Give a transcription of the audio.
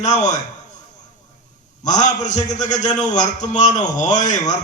ના હોય. મહાપુરુષે કીધું કે જેનું વર્તમાન હોય.